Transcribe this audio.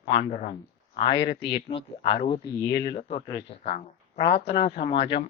Pandurang 1867 தோற்றுவிச்சிருக்காங்க. Prarthana Samajam.